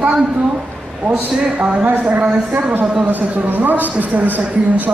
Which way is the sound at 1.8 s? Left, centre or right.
Right.